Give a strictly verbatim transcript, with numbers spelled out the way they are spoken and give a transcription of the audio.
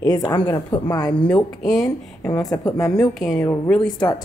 is I'm gonna put my milk in, and once I put my milk in, it'll really start